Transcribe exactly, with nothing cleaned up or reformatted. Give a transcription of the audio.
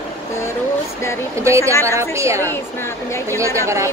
Terus dari penjahit yang nggak rapi ya. Nah, penjahit, penjahit yang nggak rapi.